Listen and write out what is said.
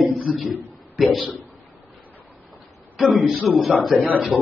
以自己辨识，更于事物上怎样求。